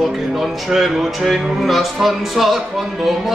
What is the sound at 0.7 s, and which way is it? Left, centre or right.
Music, centre.